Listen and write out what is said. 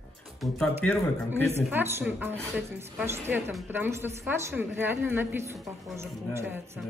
Вот та первая конкретно Не с фаршем, а с этим, с паштетом. Потому что с фаршем реально на пиццу похоже получается.